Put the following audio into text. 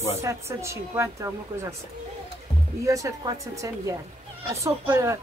750, alguma coisa assim. E esse é de 400 ml. É só para.